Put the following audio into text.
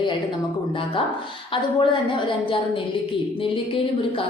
ആയിട്ട് നമുക്ക് ഉണ്ടാക്കാം. അതുപോലെ തന്നെ ഒരു 5-6 നെല്ലിക്കയിലും ഒരു